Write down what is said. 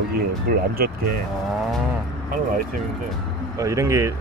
여기 물 안 젖게 하는 아이템인데, 이런 게.